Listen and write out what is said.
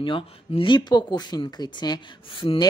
Li poko fin kretyen.